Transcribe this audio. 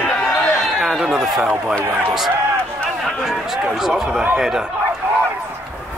And another foul by Raiders. Just goes up for the header.